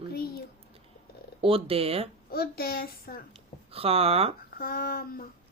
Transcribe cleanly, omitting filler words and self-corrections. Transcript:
Київ. Оде. Одеса. Ха. Хама.